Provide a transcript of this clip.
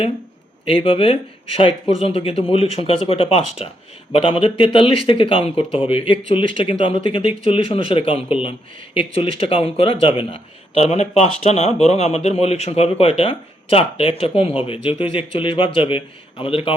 এইভাবে 60 পর্যন্ত কিন্তু মৌলিক সংখ্যা আছে কয়টা? 5টা। বাট আমাদের 43 থেকে কাউন্ট করতে হবে। 41টা কিন্তু আমরা তো কিন্তু 41 অনুসারে কাউন্ট করলাম, 41টা কাউন্ট করা যাবে না। তার মানে 5টা না, বরং আমাদের মৌলিক সংখ্যা হবে কয়টা? 4টা, একটা কম হবে, যেহেতু এই যে 41 বাদ যাবে আমাদের।